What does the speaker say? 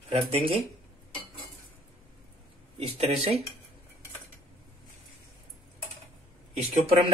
रख देंगे इस तरह से। इसके ऊपर हम